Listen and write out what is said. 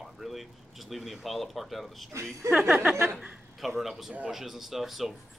on, really? Just leaving the Impala parked out on the street, covering up with some bushes and stuff. So.